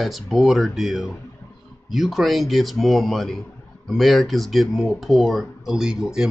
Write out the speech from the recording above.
Border deal. Ukraine gets more money. Americans get more poor illegal.